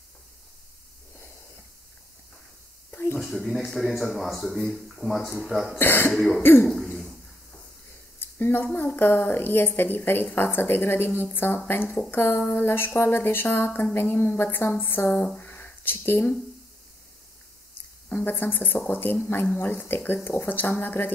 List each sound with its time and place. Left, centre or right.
2.9 s a sound: left
3.2 s speech: centre
5.8 s a woman's voice: left
6.1 s speech: centre
6.4 s a woman's voice: left
6.7 s cough: centre
8.2 s a sound: left
8.6 s a woman's voice: left
15.1 s speech: centre
15.4 s a sound: left
18.0 s a woman's voice: left